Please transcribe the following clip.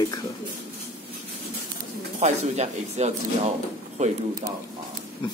可。快速将 Excel 资料汇入到 R。